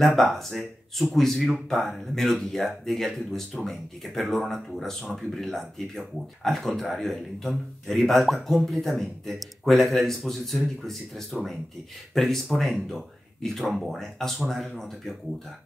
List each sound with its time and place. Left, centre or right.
0.0 s speech: centre